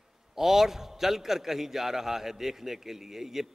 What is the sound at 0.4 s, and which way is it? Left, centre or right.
A man's voice, centre.